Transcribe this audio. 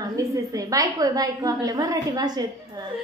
Mrs आहे, बायको आहे, बायको आपल्या मराठी भाषेत.